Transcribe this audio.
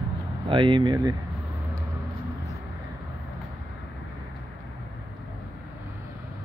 AM ali.